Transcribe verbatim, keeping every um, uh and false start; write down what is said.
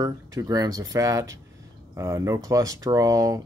Two grams of fat, uh, no cholesterol.